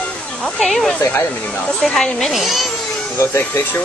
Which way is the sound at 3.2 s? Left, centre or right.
Left.